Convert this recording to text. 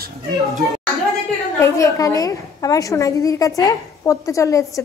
এই যে এখানে আবার সোনা দিদির কাছে পড়তে চলে এসছে।